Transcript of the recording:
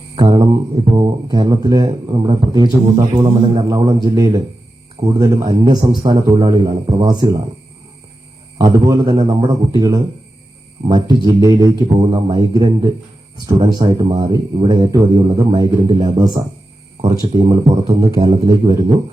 കാരണം ഇപ്പോൾ കേരളത്തിലെ നമ്മുടെ പ്രത്യേകിച്ച് കൂത്താട്ടുകുളം അല്ലെങ്കിൽ എറണാകുളം ജില്ലയിൽ കൂടുതലും അന്യസംസ്ഥാന തൊഴിലാളികളാണ്, പ്രവാസികളാണ്. അതുപോലെ തന്നെ നമ്മുടെ കുട്ടികൾ മറ്റ് ജില്ലയിലേക്ക് പോകുന്ന മൈഗ്രന്റ് സ്റ്റുഡൻസ് ആയിട്ട് മാറി. ഇവിടെ ഏറ്റവും അധികം ഉള്ളത് മൈഗ്രന്റ് ലേബേഴ്സാണ്. കുറച്ച് ടീമുകൾ പുറത്തുനിന്ന് കേരളത്തിലേക്ക് വരുന്നു.